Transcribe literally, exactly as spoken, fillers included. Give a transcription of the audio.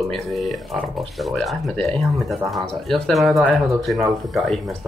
Arvosteluja, en mä tiedä, ihan mitä tahansa. Jos teillä on jotain ehdotuksia, niin laittakaa ihmeessä.